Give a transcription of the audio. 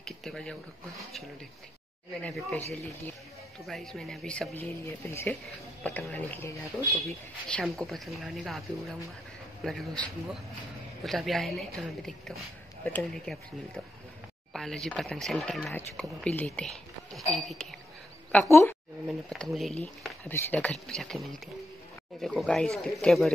कितने बजे उड़ाऊंगा, चलो देखते हैं। मैंने अभी पैसे ले लिए। तो गाइस मैंने अभी सब ले लिए पैसे, पतंग लाने के लिए जा रहा हूँ। तो अभी शाम को पतंग लाने का, अभी उड़ाऊंगा मेरे दोस्तों को। वो तो अभी आए नहीं, तो मैं भी देखता हूँ पतंग लेके आपसे मिलता हूँ। बालाजी पतंग सेंटर में आ चुका हूँ, अभी लेते हैं। ये देखिए काकू, मैंने पतंग ले ली, अभी सीधा घर पे जाके मिलते हैं। देखो गाइस कितने बड़े।